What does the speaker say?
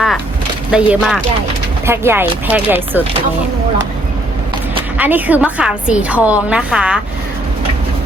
ได้เยอะมาก ใหญ่ แพ็คใหญ่แพ็คใหญ่สุดตัว เอานี้ ของหนูเหรอ อันนี้คือมะขามสีทองนะคะ